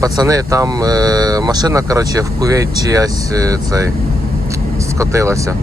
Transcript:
Пацани, там машина, короче, в кювет чиясь цей скотилася.